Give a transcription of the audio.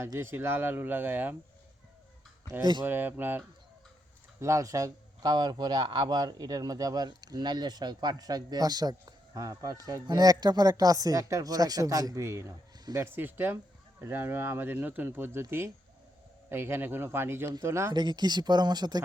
দেশি লাল আলু লাগাইয়াম, এরপরে আপনার লাল শাক খাওয়ার পরে আবার এটার মধ্যে আবার নাইলের শাক, পাট শাক দেন। পাট শাক। হ্যাঁ, পাট শাক। মানে একটার পর একটা আছে, একটার পর একটা থাকবেই না। ব্যাট সিস্টেম, এটা আমাদের নতুন পদ্ধতি। এখানে কোনো পানি জমতো না। এটা কি কৃষি পরামর্শ থেকে?